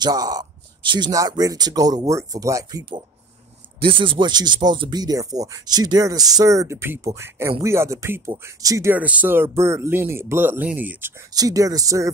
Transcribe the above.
Job. She's not ready to go to work for black people. This is what she's supposed to be there for. She's there to serve the people, and we are the people. She's there to serve blood lineage. She's there to serve.